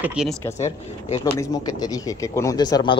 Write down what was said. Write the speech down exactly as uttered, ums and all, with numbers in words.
Que tienes que hacer es lo mismo que te dije, que con un desarmador.